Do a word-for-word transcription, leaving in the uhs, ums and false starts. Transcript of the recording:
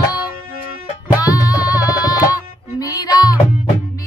आ, Meera.